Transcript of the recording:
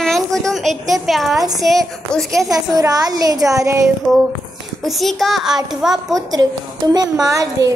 बहन को तुम इतने प्यार से उसके ससुराल ले जा रहे हो, उसी का आठवां पुत्र तुम्हें मार दे।